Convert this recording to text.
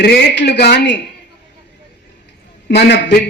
రేట్లు కానీ మన బిడ్డ.